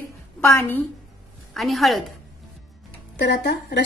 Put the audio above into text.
पाणी आणि हळद. तर आता.